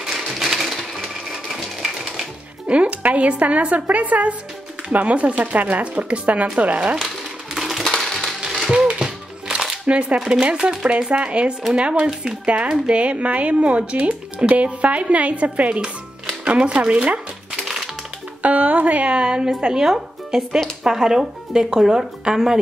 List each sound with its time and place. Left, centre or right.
0.3 s crushing: centre
1.3 s a sound: centre
2.7 s speech: right
7.5 s a sound: centre
7.8 s music: centre
8.6 s typewriter: centre
8.9 s music: right
9.8 s speech: right
18.4 s music: right
19.0 s speech: right